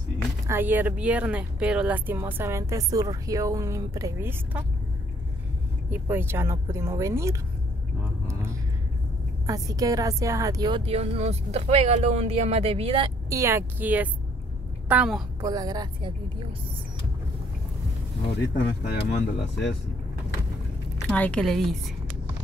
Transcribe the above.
Sí. Ayer viernes, pero lastimosamente surgió un imprevisto y pues ya no pudimos venir. Ajá. Así que gracias a Dios, Dios nos regaló un día más de vida y aquí estamos por la gracia de Dios. Ahorita me está llamando la Ceci. Ay, ¿qué le dice?